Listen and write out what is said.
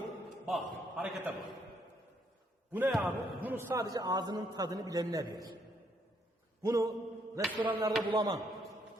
Bak, harekete bak. Bu ne abi? Bunu sadece ağzının tadını bilenler yer. Bunu restoranlarda bulamam.